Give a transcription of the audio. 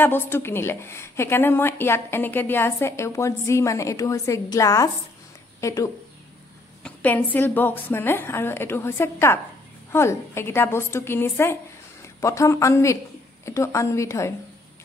বস্তু কিনিলে, সেইকাৰণে মই ইয়াত এনেকৈ দিয়া আছে। এই ওপৰত যি মানে এইটো হৈছে গ্লাছ, এইটো পেঞ্চিল বক্স মানে, আৰু এইটো হৈছে কাপ। হ'ল, এইকেইটা বস্তু কিনিছে। প্ৰথম অনবিত, এইটো অনবিত হয়।